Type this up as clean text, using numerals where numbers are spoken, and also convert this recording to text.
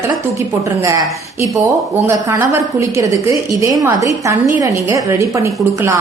தூக்கி போட்டுருங்க. இப்போ உங்க கணவர் குளிக்கிறதுக்கு இதே மாதிரி தண்ணீரை நீங்க ரெடி பண்ணி கொடுக்கலாம்.